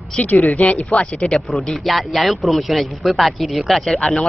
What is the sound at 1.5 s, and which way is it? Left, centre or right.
A man's voice, centre.